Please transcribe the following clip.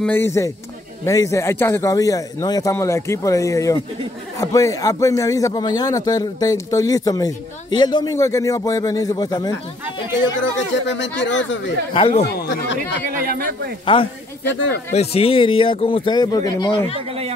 Me dice, hay chance todavía. No, ya estamos en el equipo, le dije yo. Ah, pues me avisa para mañana, estoy listo, me dice. Y el domingo es que no iba a poder venir supuestamente. Es que yo creo que Chepe es mentiroso, fíjate. Algo. Ahorita que le llamé, pues. Ah, pues sí, iría con ustedes porque ni modo.